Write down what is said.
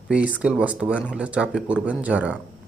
Pay scale বাস্তবায়ন হলে চাপে পড়বেন যারা।